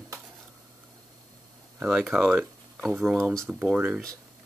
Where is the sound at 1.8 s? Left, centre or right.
Centre.